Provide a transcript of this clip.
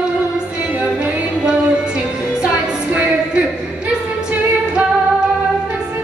Sing a rainbow too. Side square through. Listen to your heart, listen.